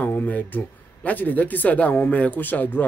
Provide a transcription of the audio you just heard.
Àwọn ọmọ ẹ̀ dùn, láti lè jẹ́ kí sàdá àwọn ọmọ ẹ̀ kó ṣàdúrà.